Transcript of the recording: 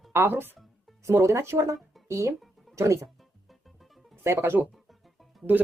Агрус, смородина чорна і чорниця. Все покажу. Дуже.